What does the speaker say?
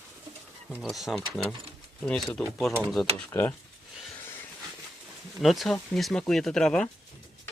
Chyba zamknę. Później sobie to uporządzę troszkę. No co? Nie smakuje ta trawa?